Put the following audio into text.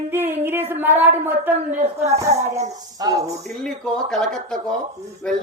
Hindi, English, Marathi మొత్తం నేర్చుకుని వస్తా డాడీ అన్న. ఓహో, ఢిల్లీకో కలకత్తాకో.